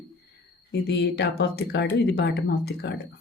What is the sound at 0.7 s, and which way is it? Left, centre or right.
A woman's voice, left.